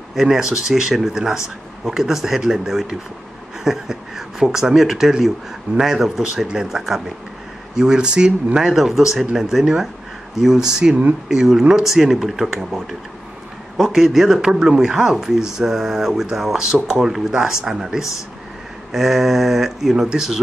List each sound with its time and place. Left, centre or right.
0.1 s speech: centre